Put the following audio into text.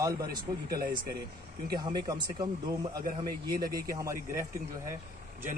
साल भर इसको यूटिलाइज़ करें, क्योंकि हमें कम से कम दो, अगर हमें ये लगे कि हमारी ग्राफ्टिंग जो है।